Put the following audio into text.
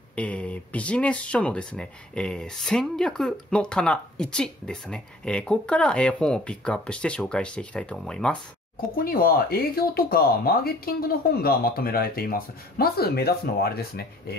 ビジネス書のですね、戦略の棚1ですね。ここから、本をピックアップして紹介していきたいと思います。ここには営業とかマーケティングの本がまとめられています。まず目立つのはあれですね。